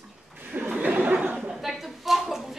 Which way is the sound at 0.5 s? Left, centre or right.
Right.